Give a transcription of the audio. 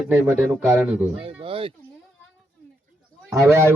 નહીં માટે એનું કારણ હતું. હવે.